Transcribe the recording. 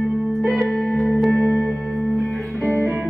(no speech)